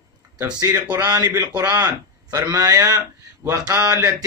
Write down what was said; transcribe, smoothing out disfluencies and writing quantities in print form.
तफसीर कुरान बिल कुरान फरमाया वक़ालत।